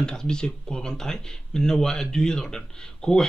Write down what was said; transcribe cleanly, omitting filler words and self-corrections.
Waddankaas bisay ku kooban tahay, midna waa adduunyadoo dhan. Kuwa.